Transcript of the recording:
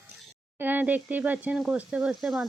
এখানে দেখতেই পাচ্ছেন কষতে কষতে।